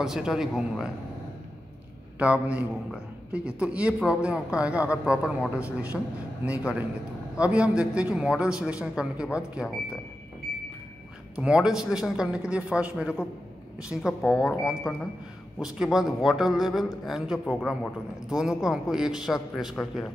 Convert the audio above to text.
Pulsator ही घूम रहा है, टब नहीं घूम रहा है, ठीक है। तो ये प्रॉब्लम आपका आएगा अगर proper model selection नहीं करेंगे तो। अभी हम देखते हैं कि मॉडल सिलेक्शन करने के बाद क्या होता है। तो मॉडल सिलेक्शन करने के लिए फर्स्ट मेरे को मशीन का पावर ऑन करना है, उसके बाद water level and जो प्रोग्राम बटन है दोनों को हमको एक साथ प्रेस करके रखना।